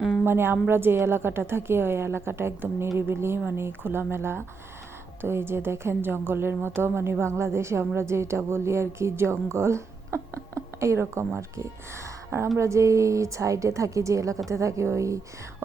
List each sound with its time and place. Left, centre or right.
0.3 s a woman's voice: right